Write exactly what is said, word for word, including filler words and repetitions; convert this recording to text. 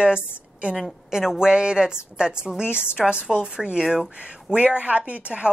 This in an, in a way that's that's least stressful for you. We are happy to help.